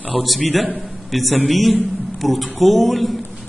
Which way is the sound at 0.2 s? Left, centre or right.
Centre.